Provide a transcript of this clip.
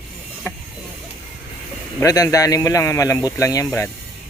Brad, dandanin mo lang ha. Malambot lang yan, Brad.